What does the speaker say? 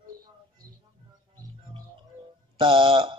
Ta.